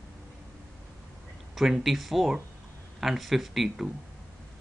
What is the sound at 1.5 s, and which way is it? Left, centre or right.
Speech, centre.